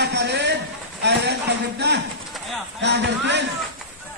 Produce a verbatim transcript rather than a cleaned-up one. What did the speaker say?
Pa rin. Ayan, pagod na. Number twelve.